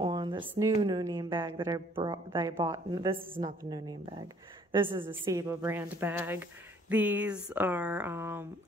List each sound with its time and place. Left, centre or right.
0.0 s a woman's voice: centre
3.2 s a woman's voice: right
3.4 s a woman's voice: centre